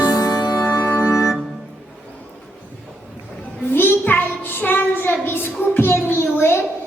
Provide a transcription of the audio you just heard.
Witaj, księże biskupie miły.